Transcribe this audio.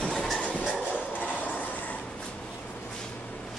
(no speech)